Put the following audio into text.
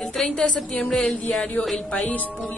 El 30 de septiembre el diario El País publicó.